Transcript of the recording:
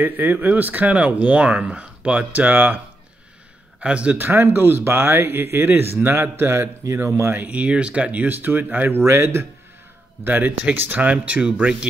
It was kind of warm, but as the time goes by, it is not that, you know, my ears got used to it. I read that it takes time to break